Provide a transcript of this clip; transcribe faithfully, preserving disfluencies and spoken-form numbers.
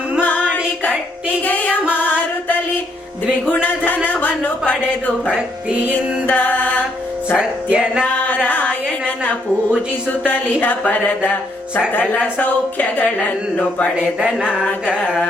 ಮಾಡಿ ಕಟ್ಟಿಗೆಯ ಮಾರುತಲಿ ದ್ವಿಗುಣ ಧನವನ್ನು ಪಡೆದು ಭಕ್ತಿಯಿಂದ ಸತ್ಯನಾರಾಯಣನ ಪೂಜಿಸುತ್ತಲಿಹ ಪರದ ಸಕಲ ಸೌಖ್ಯಗಳನ್ನು ಪಡೆದನಾಗ.